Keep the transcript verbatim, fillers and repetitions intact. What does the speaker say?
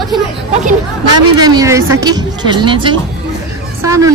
दामी दामी रहेछ कि खेल्ने चाहिँ सानो।